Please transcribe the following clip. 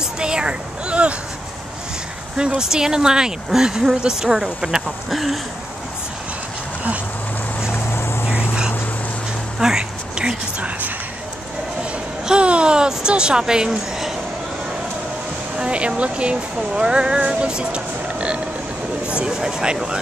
There. Ugh. I'm gonna go stand in line for the store to open now. So, there we go. All right, turn this off. Oh, still shopping. I am looking for Lucy's chocolate. Let's see if I find one.